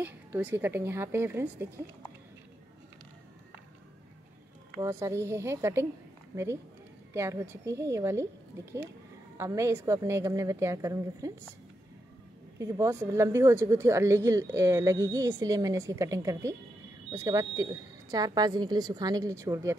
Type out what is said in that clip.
तो इसकी कटिंग यहाँ पे है फ्रेंड्स, देखिए बहुत सारी ये है कटिंग मेरी तैयार हो चुकी है ये वाली, देखिए। अब मैं इसको अपने गमले में तैयार करूँगी फ्रेंड्स, क्योंकि बहुत लंबी हो चुकी थी और लगेगी, इसलिए मैंने इसकी कटिंग कर दी। उसके बाद 4-5 दिन के लिए सुखाने के लिए छोड़ दिया।